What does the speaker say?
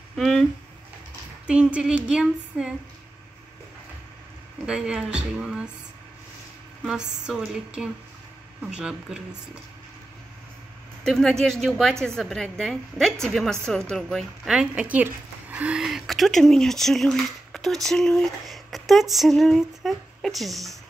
Ты интеллигенция. Говяжьи у нас массолики уже обгрызли. Ты в надежде у бати забрать, да? Дать тебе массол другой, а, Акир? Кто-то меня целует? Кто целует? Кто целует? А? Хочешь?